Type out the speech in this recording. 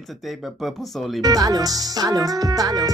Entertainment purpose only. Follow, follow, follow.